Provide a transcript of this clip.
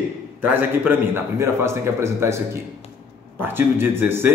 Traz aqui para mim. Na primeira fase tem que apresentar isso aqui. A partir do dia 16.